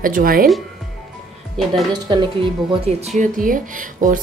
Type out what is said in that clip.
अजवाइन। ये डाइजेस्ट करने के लिए बहुत ही अच्छी होती है और।